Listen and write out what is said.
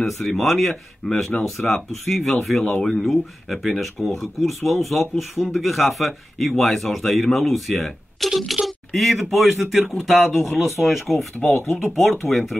Na cerimónia, mas não será possível vê-la a olho nu, apenas com recurso a uns óculos fundo de garrafa iguais aos da irmã Lúcia. E depois de ter cortado relações com o Futebol Clube do Porto entre